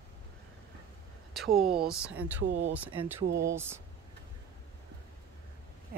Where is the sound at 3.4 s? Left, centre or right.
Centre.